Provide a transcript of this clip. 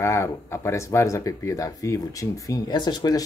Claro, aparece vários app da Vivo, TIM, enfim, essas coisas.